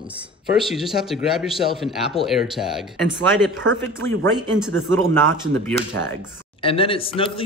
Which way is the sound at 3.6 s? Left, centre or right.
Right.